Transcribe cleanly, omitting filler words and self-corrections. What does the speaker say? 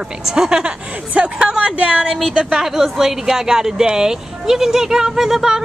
Perfect. So come on down and meet the fabulous Lady Gaga today. You can take her home from the bottom.